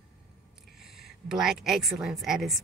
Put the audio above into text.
Black excellence at its